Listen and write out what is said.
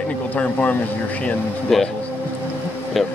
Technical term for them is your shin muscles. Yep.